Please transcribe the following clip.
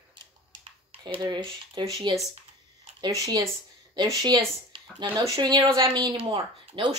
Okay, there she is. There she is. There she is. Now, no shooting arrows at me anymore. No.